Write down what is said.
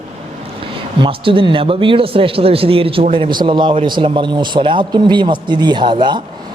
മസ്ജിദ് നബവിയുടെ ശ്രേഷ്ഠത വിശദീകരിച്ചുകൊണ്ട് നബി സല്ലല്ലാഹു അലൈഹി വസല്ലം പറഞ്ഞു, സ്വലാത്തുൻ ഫി മസ്ജിദി ഹാദാ.